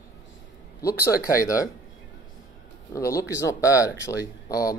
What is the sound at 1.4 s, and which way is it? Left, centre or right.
Speech, centre.